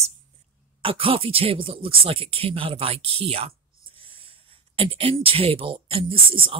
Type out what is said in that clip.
A coffee table that looks like it came out of IKEA. An end table, and this is